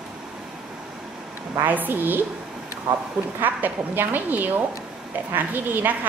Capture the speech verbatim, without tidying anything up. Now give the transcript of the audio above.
บายสี ขอบคุณครับ แต่ผมยังไม่หิว แต่ทางที่ดีนะคะ